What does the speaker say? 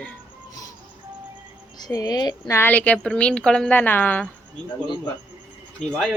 சரி, நாளைக்கு அப்புறம் மீன் குழம்பு தானா? மீன் குழம்பு. நீ வாய்.